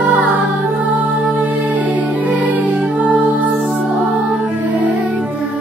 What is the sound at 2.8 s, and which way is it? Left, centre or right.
Music, centre.